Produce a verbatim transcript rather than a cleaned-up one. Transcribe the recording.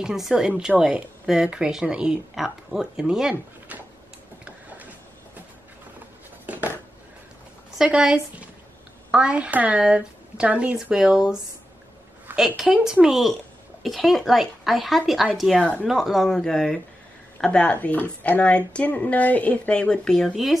You can still enjoy the creation that you output in the end. So guys, I have done these wheels. It came to me, it came like I had the idea not long ago about these, and I didn't know if they would be of use.